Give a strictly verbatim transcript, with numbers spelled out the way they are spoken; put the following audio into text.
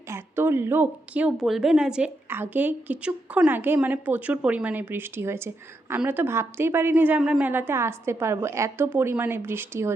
এত লোক, কেউ বলবে না যে আগে কিছুক্ষণ আগে মানে প্রচুর পরিমাণে বৃষ্টি হয়েছে। আমরা তো ভাবতেই পারিনি যে আমরা মেলাতে আসতে পারবো, এত পরিমাণে বৃষ্টি হচ্ছে।